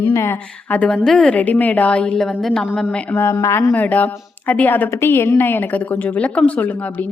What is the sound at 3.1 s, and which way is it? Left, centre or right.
Speech, left.